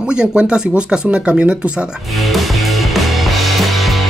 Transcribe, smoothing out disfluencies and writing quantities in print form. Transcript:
Muy en cuenta si buscas una camioneta usada.